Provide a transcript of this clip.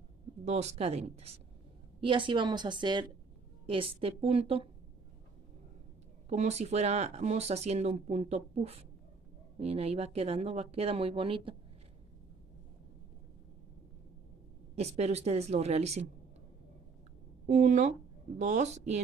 Dos cadenitas. Y así vamos a hacer este punto, como si fuéramos haciendo un punto puff. Miren, ahí va quedando, queda muy bonito. Espero ustedes lo realicen. 1, 2 y